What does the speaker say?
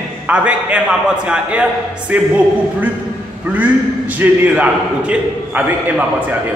Avèk M appartient à R, se beaucoup plus général, ok? Avèk M appartient à R.